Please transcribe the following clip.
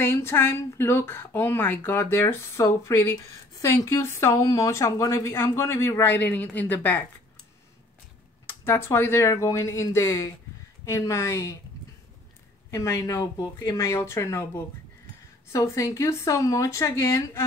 Same time, look, oh my god, they're so pretty. Thank you so much. I'm gonna be writing in the back. That's why they are going in my notebook, in my Ultra notebook. So thank you so much again.